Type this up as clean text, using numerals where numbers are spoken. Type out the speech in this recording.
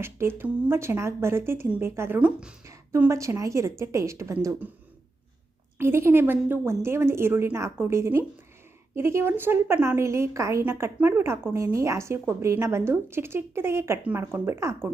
ಅಷ್ಟೇ ತುಂಬ ಚೆನ್ನಾಗಿ ಬರುತ್ತೆ, ತಿನ್ನಬೇಕಾದ್ರೂ ತುಂಬ ಚೆನ್ನಾಗಿರುತ್ತೆ ಟೇಸ್ಟ್ ಬಂದು. ಇದಕ್ಕೇ ಬಂದು ಒಂದೇ ಒಂದು ಈರುಳ್ಳಿನ ಹಾಕ್ಕೊಂಡಿದ್ದೀನಿ. ಇದಕ್ಕೆ ಒಂದು ಸ್ವಲ್ಪ ನಾನು ಇಲ್ಲಿ ಕಾಯಿನ ಕಟ್ ಮಾಡಿಬಿಟ್ಟು ಹಾಕ್ಕೊಂಡಿದ್ದೀನಿ. ಹಸಿ ಕೊಬ್ಬರಿನ ಬಂದು ಚಿಕ್ಕ ಚಿಕ್ಕದಾಗಿ ಕಟ್ ಮಾಡ್ಕೊಂಡ್ಬಿಟ್ಟು ಹಾಕ್ಕೊಂಡು.